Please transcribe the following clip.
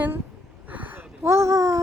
와.